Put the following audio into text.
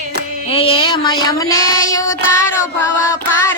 એમ અમને ઉતારો ભવ પાર.